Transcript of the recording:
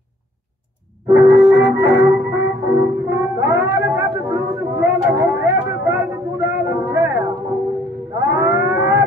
Lord, I got the blues this morning. I want everybody to go down in prayer. Lord.